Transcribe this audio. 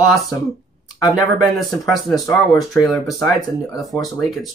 Awesome. I've never been this impressed in a Star Wars trailer besides the Force Awakens.